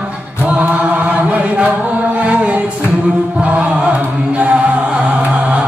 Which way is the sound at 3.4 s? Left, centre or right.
Centre.